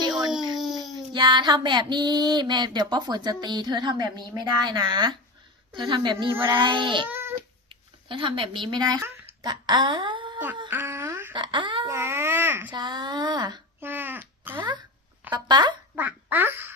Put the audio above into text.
ลีโอน อย่าทำแบบนี้แม่เดี๋ยวป้าฝนจะตี เธอทำแบบนี้ไม่ได้นะ เธอทำแบบนี้ไม่ได้ เธอทำแบบนี้ไม่ได้กะอา กะอา กะอา จ้า จ้า จ้า ป๊าป๊า ป๊าป๊า